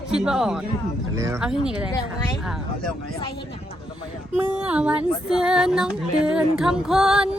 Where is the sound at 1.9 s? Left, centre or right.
Centre.